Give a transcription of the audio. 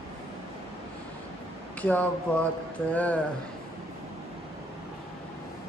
क्या बात है।